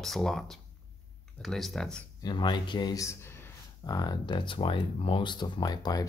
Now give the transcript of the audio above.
A lot. At least that's in my case. That's why most of my pipes.